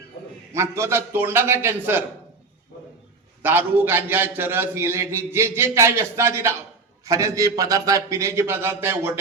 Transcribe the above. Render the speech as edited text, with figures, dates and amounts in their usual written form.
महत्वाचा तोंडाचा कॅन्सर, दारू, गांजा, चरस, इलेक्ट्रिक, जे जे काय व्यसनाधीन खाण्याचे पदार्थ आहे, पिण्याचे पदार्थ आहे.